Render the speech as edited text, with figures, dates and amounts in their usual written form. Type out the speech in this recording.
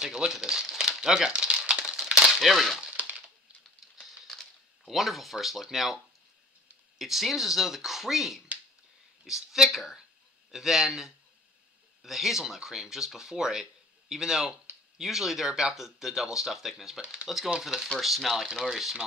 Take a look at this. Okay, here we go. A wonderful first look. Now, it seems as though the cream is thicker than the hazelnut cream just before it, even though usually they're about the double stuffed thickness. But let's go in for the first smell. I can already smell.